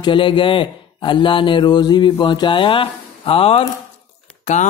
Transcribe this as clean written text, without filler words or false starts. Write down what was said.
चले गए। अल्लाह ने रोज़ी भी पहुंचाया और काम।